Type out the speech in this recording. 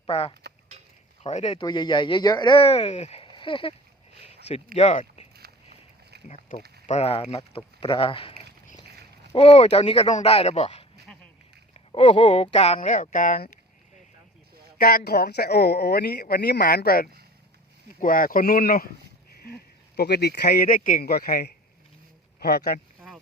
ปลา ขอให้ได้ตัวใหญ่ๆเยอะๆเด้อ สุดยอด นักตกปลา นักตกปลา โอ้ เจ้านี้ก็ต้องได้แล้วบ่ โอ้โห กลางแล้วกลาง กลางของใส่โอ้โอ้วันนี้หมานกว่าคนนู้นเนาะ ปกติใครได้เก่งกว่าใคร พอกัน